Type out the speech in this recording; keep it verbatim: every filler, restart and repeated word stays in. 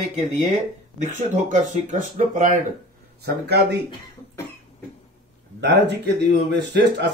के लिए दीक्षित होकर श्री कृष्ण परायण सनकादि नारद जी के दिए हुए श्रेष्ठ।